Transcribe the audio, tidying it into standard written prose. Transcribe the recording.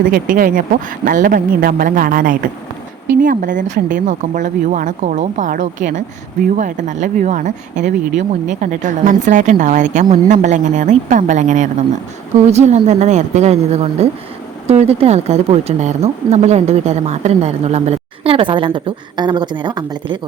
ഇത് കെട്ടി കഴിഞ്ഞപ്പോൾ നല്ല ഭംഗിയുണ്ട് അമ്പലം കാണാനായിട്ട്. പിന്നെ ഈ അമ്പലത്തിന്റെ ഫ്രണ്ടിൽ നിന്ന് നോക്കുമ്പോഴുള്ള വ്യൂ ആണ്. കുളവും പാടവും ഒക്കെയാണ് വ്യൂ ആയിട്ട്, നല്ല വ്യൂ ആണ്. എന്റെ വീഡിയോ മുന്നേ കണ്ടിട്ടുള്ളത് മനസ്സിലായിട്ടുണ്ടാവായിരിക്കാം മുന്നേ അമ്പലം എങ്ങനെയായിരുന്നു, ഇപ്പം അമ്പലം എങ്ങനെയായിരുന്നു എന്ന്. പൂജയെല്ലാം തന്നെ നേരത്തെ കഴിഞ്ഞത് കൊണ്ട് തൊഴുതിട്ട് ആൾക്കാർ പോയിട്ടുണ്ടായിരുന്നു. നമ്മൾ രണ്ട് വീട്ടുകാർ മാത്രമേ ഉണ്ടായിരുന്നുള്ളൂ അമ്പലത്തിൽ. അങ്ങനെ പ്രസാദമെല്ലാം തൊട്ടു. നമ്മൾ കുറച്ച് നേരം അമ്പലത്തിൽ.